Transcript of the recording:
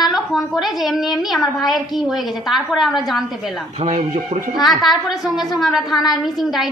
Phone করে যে এমনি এমনি আমার ভাইয়ের কি হয়ে গেছে, তারপরে আমরা জানতে পেলাম। থানায় অভিযোগ করেছে? হ্যাঁ, তারপরে সঙ্গে সঙ্গে আমরা থানায় মিসিং ডায়েরি।